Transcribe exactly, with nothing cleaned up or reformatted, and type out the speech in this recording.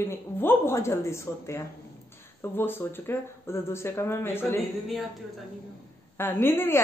नहीं, वो बहुत जल्दी सोते हैं, तो वो सो चुके हैं उधर दूसरे कमरे में, इसलिए नींद नहीं आती, पता नहीं क्यों। हाँ, नींद नहीं।